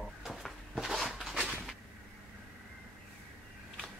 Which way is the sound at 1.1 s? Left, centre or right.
Centre.